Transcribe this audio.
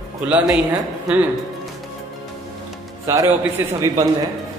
खुला नहीं है। सारे ऑफिसेस अभी बंद है।